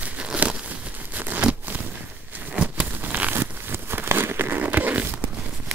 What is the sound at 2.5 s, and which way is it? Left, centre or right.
Crumpling, centre.